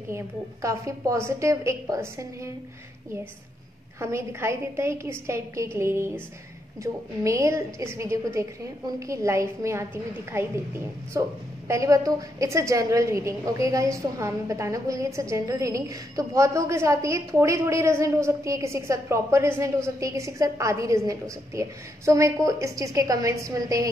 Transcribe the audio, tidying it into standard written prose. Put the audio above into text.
हैं, वो काफ़ी पॉजिटिव एक पर्सन है। यस, हमें दिखाई देता है कि इस टाइप के एक लेडीज़ जो मेल इस वीडियो को देख रहे हैं उनकी लाइफ में आती हुई दिखाई देती हैं। सो पहली बात तो it's a general reading, okay guys. तो हाँ, मैं बताना भूल गई, it's a general reading. तो बहुत लोगों के साथ ये थोड़ी थोड़ी रेजोनेट हो सकती है, किसी के साथ प्रॉपर रेजोनेट हो सकती है, किसी के साथ आधी रेजोनेट हो सकती है। सो मेरे को इस चीज़ के कमेंट्स मिलते हैं।